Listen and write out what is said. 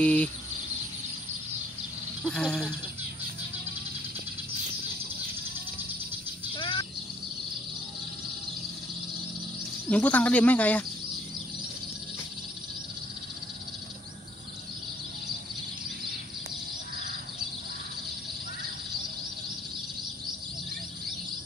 Nyumputan ka dieu meh kaya.